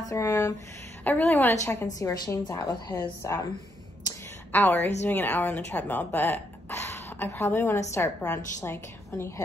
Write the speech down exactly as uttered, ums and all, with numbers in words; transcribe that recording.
Bathroom. I really want to check and see where Shane's at with his um, hour. He's doing an hour on the treadmill, but I probably want to start brunch like when he hits.